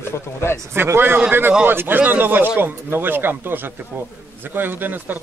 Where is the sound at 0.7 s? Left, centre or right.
Right.